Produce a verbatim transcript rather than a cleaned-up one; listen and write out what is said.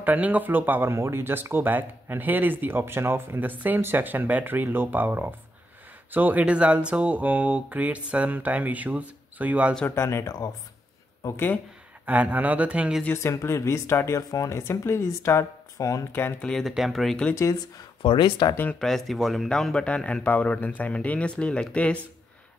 Turning off low power mode, you just go back and here is the option off in the same section, battery low power off. So it is also uh, creates some time issues, so you also turn it off. Okay, and another thing is you simply restart your phone. A simply restart phone can clear the temporary glitches. For restarting, press the volume down button and power button simultaneously like this.